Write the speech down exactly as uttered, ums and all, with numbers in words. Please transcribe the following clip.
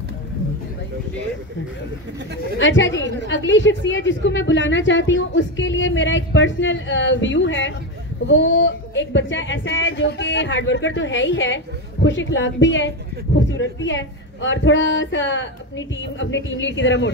अच्छा जी, अगली शख्सियत जिसको मैं बुलाना चाहती हूँ, उसके लिए मेरा एक पर्सनल व्यू है। वो एक बच्चा ऐसा है जो कि हार्ड वर्कर तो है ही है, खुश अखलाक भी है, खूबसूरत भी है और थोड़ा सा अपनी टीम अपनी टीम लीड की तरह।